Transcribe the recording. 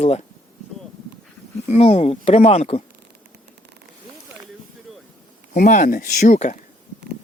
Ну, приманку. У мене щука.